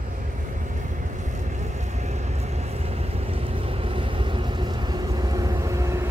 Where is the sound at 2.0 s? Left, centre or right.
Right.